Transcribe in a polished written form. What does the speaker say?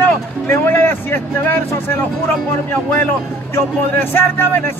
Le voy a decir este verso, se lo juro por mi abuelo. Yo podré ser de Venezuela.